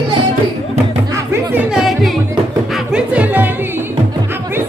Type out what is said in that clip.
Lady, a pretty lady, a pretty lady, a pretty.